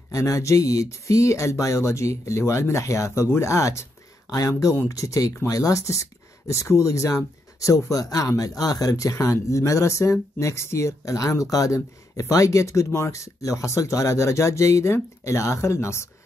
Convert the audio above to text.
أنا جيد في البيولوجي اللي هو علم الأحياء، فأقول at. I am going to take my last school exam، سوف أعمل آخر امتحان للمدرسة، next year، العام القادم، if I get good marks، لو حصلت على درجات جيدة، إلى آخر النص.